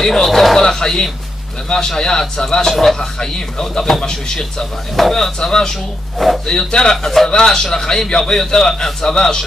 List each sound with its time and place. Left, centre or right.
0.0 s speech: centre
0.3 s speech: centre
0.6 s speech: centre
2.7 s speech: centre
3.0 s speech: left
6.1 s speech: centre
6.4 s speech: centre